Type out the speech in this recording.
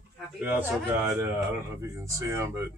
We also got, I don't know if you can see them, but